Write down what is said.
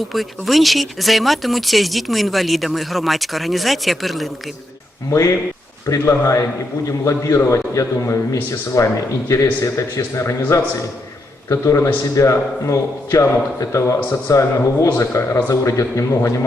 Групи, в іншій займатимуться з дітьми-інвалідами громадська організація «Перлинки». Мы предлагаем и будем лоббировать, я думаю, вместе с вами интересы этой общественной организации, которые на себя, ну, тянут этого социального возика. Разговор идет ни много ни мало.